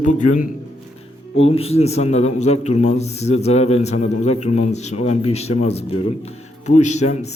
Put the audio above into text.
Bugün olumsuz insanlardan uzak durmanız, size zarar veren insanlardan uzak durmanız için olan bir işlemi hazırlıyorum. Bu işlem